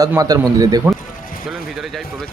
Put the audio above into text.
মাতার মন্দিরে দেখুন। চলুন ভিতরে যাই, প্রবেশ।